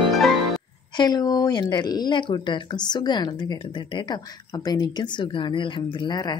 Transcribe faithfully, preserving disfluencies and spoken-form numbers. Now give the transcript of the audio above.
Hello, എന്റെ എല്ലാ കൂട്ടുകാർക്കും സുഖമാണെന്ന് കരുതട്ടെ കേട്ടോ. അപ്പോൾ എനിക്കും സുഖമാണ്, അൽഹംദുലില്ലാ.